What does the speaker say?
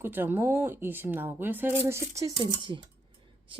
19.5, 20 나오고요. 세로는 17cm.